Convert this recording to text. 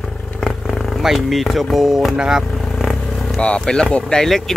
ไม่มีเทอร์โบนะครับ ก็เป็นระบบ Direct.